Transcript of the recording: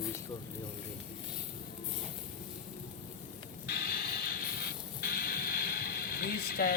Corleone. This.